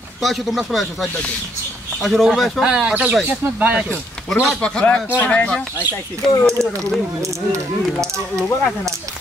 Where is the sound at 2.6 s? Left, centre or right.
Centre.